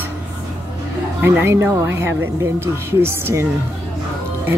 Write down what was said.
And I know I haven't been to Houston in